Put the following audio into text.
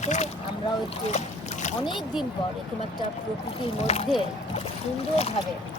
আমরাও একটু অনেক দিন পর এরকম একটা প্রকৃতির মধ্যে সুন্দরভাবে।